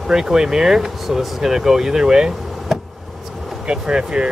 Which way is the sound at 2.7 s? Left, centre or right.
Centre.